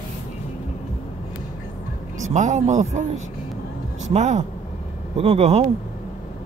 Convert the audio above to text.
Smile, motherfuckers. Smile. We're gonna go home.